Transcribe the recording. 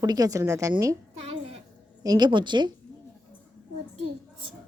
பிடிக்க வச்சுருந்த தண்ணி எங்கே போச்சு?